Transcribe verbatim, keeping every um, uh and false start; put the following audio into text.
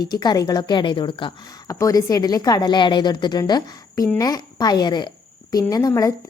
കറികളൊക്കെ ആഡ് ചെയ്ത് കൊടുക്കുക. അപ്പോൾ ഒരു സൈഡിൽ കടല ആഡ് ചെയ്ത് കൊടുത്തിട്ടുണ്ട്, പിന്നെ പയർ, പിന്നെ നമ്മൾ.